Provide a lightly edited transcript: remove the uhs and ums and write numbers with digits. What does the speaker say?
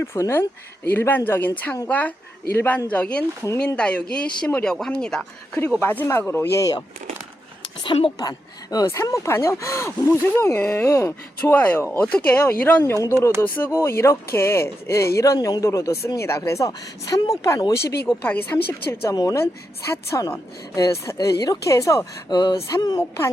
분은 일반적인 창과 일반적인 국민다육이 심으려고 합니다. 그리고 마지막으로 얘요. 삽목판. 삽목판이요? 어머 세상에. 좋아요. 어떻게 해요? 이런 용도로도 쓰고 이렇게, 예, 이런 용도로도 씁니다. 그래서 삽목판 52 곱하기 37.5는 4,000원. 예, 이렇게 해서 삽목판.